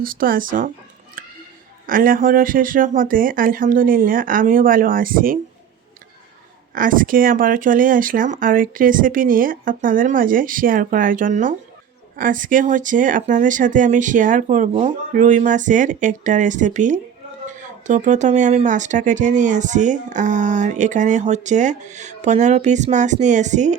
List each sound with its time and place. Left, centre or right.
0.0 s speech: right
1.2 s a sound: right
1.9 s speech: right
6.7 s speech: right